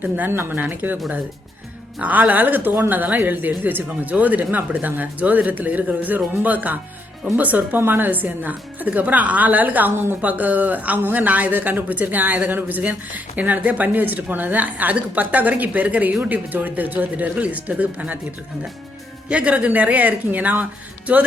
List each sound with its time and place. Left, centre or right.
0.0 s speech: right
2.0 s speech: right
19.3 s speech: centre